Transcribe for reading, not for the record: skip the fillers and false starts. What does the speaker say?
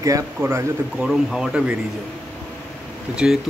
Gap করা আছে যাতে গরম হাওয়াটা বেরিয়ে যায়। তো যেহেতু